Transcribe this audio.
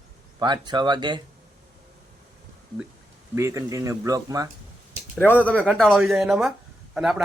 5-6 વાગે. બી કન્ટિન્યુ બ્લોકમાં. રહેવા દો તમે, કંટાળો આવી જાય એનામાં. અને આપણે.